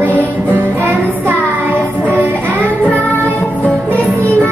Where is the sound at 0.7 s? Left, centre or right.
Right.